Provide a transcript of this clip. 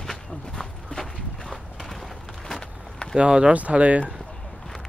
然后这儿是它的。